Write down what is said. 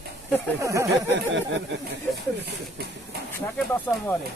ठ्याक्कै 10 साल भयो अरे।